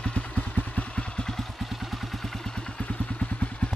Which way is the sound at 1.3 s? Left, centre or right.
Centre.